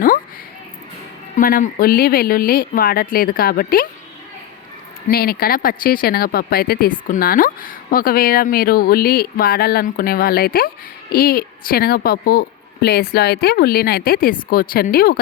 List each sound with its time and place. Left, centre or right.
1.4 s speech: left
5.0 s speech: left